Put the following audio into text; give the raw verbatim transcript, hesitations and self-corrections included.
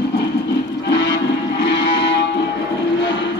(no speech)